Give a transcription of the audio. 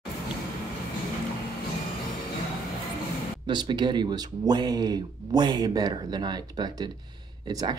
The spaghetti was way, way better than I expected. It's actually